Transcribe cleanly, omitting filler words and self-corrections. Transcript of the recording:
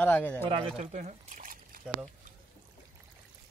और आगे चलते हैं। चलो।